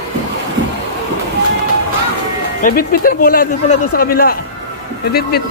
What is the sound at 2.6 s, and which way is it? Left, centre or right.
A man's voice, left.